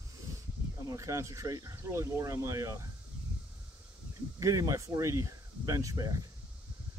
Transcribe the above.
I'm going to concentrate really more on my getting my 480 bench back.